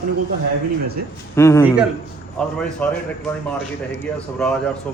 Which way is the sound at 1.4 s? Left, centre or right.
Centre.